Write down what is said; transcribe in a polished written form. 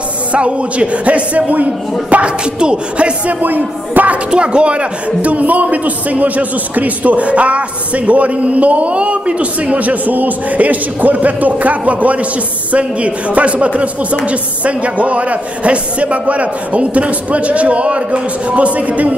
Saúde, receba o impacto, receba o impacto agora do nome do Senhor Jesus Cristo. Ah, Senhor, em nome do Senhor Jesus, este corpo é tocado agora, este sangue, faz uma transfusão de sangue agora, receba agora um transplante de órgãos. Você que tem um